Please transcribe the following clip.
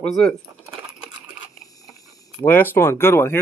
Was it. Last one. Good one. Here.